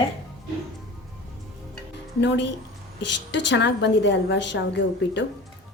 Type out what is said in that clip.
ನೋಡಿ, ಎಷ್ಟು ಚೆನ್ನಾಗಿ ಬಂದಿದೆ ಅಲ್ವಾ ಶಾವಿಗೆ ಉಪ್ಪಿಟ್ಟು.